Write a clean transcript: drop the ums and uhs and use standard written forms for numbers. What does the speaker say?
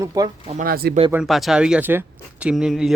ઉપર અમારા આસિફભાઈ પણ પાછા આવી ગયા છે ચીમની.